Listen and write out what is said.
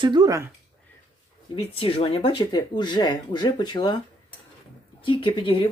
Процедура відціжування, бачите, уже почала тільки підігрівати.